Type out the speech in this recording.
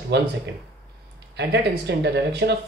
1 second. At that instant, the direction of